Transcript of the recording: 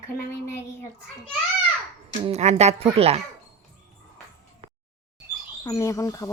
এখন আমি ম্যাগি খাচ্ছি। আর দাঁত ফোকলা। আমি এখন খাবো।